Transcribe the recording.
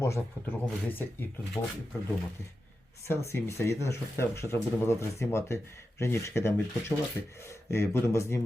Можна по-другому, здається, і тут було б і придумати. Все на свої місця. Єдине, що треба будемо завтра знімати, вже ніч йдемо відпочивати. Будемо знімати.